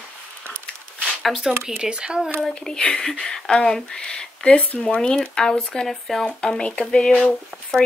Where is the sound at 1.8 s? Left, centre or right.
Centre.